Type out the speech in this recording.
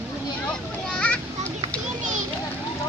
Lagi sini.